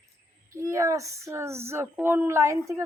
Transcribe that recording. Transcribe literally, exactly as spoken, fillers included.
কি আশ্চর্য, কোন লাইন থেকে।